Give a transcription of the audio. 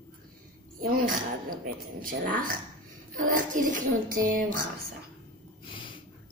יום אחד בבטן שלך הלכתי לקנות חסה.